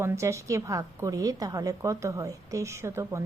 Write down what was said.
50কে ভাগ করি তাহলে কত হয়? 2350।